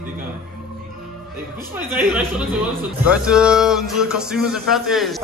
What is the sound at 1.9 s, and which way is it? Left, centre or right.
A man's voice, centre.